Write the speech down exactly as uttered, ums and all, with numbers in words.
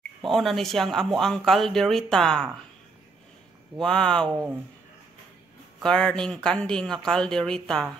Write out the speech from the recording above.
Mao na ni siya ang amo ang kaldereta. Wow. Karning kanding nga kaldereta.